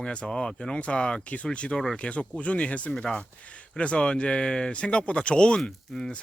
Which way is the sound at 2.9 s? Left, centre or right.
Centre.